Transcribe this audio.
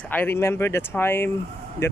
I remember the time.